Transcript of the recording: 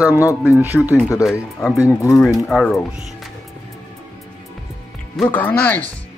I've not been shooting today, I've been gluing arrows. Look how nice!